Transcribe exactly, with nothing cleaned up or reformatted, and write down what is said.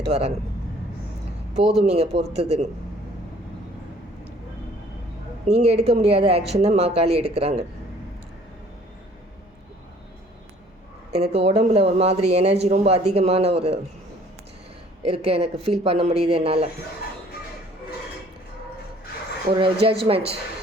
வராங்க. போதும் நீங்கள் பொறுத்ததுன்னு. நீங்கள் எடுக்க முடியாத ஆக்ஷனை மாகாளி எடுக்கிறாங்க. எனக்கு உடம்புல ஒரு மாதிரி எனர்ஜி ரொம்ப அதிகமான ஒரு இருக்குது, எனக்கு ஃபீல் பண்ண முடியுது என்னால். ஒரு ஜட்ஜ்மெண்ட்.